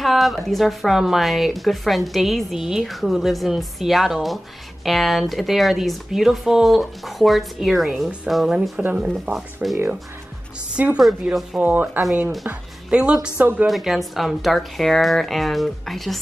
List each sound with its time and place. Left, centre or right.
0.0 s speech: centre
8.8 s speech: centre
9.1 s speech: centre
10.8 s speech: centre
11.6 s a woman's voice: right
13.7 s speech: centre